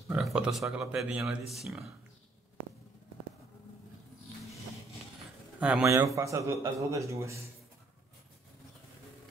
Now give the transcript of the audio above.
Agora falta só aquela pedrinha lá de cima. Amanhã eu faço as outras duas.